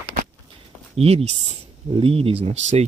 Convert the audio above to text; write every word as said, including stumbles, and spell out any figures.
Íris, Líris, não sei.